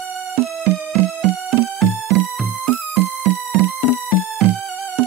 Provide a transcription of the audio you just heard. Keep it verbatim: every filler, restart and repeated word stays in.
(no speech)